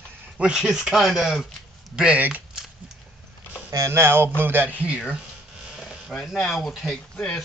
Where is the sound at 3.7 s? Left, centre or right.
Right.